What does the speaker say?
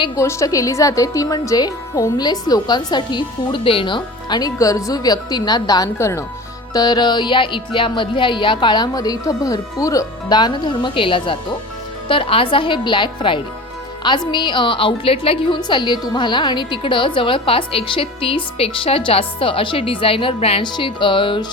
एक गोष्ट केली जाते ती म्हणजे होमलेस लोकांसाठी फूड देणं आणि गरजू व्यक्तींना दान करणं. तर या इथल्या मधल्या या काळामध्ये इथं भरपूर दानधर्म केला जातो. तर आज आहे ब्लॅक फ्रायडे. आज मी आउटलेटला घेऊन चालली आहे तुम्हाला आणि तिकडं जवळपास 130पेक्षा जास्त असे डिझायनर ब्रँड्सची.